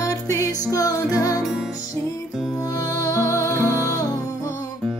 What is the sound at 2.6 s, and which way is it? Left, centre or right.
Music, left.